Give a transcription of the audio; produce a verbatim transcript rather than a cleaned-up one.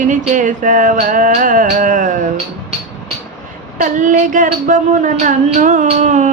చేసావా. తల్లి గర్భమున నన్ను.